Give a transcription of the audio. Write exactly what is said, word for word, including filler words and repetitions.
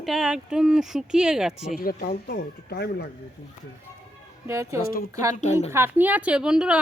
এটা একদম শুকিয়ে গেছে। মাটিটা টান তো একটু টাইম লাগবে তুলতে। দেখছো, গাছটা উঠতে একটু time লাগবে। খাটনি খাটনি আছে বন্ধুরা।